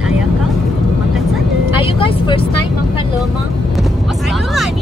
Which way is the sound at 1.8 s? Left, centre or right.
Centre.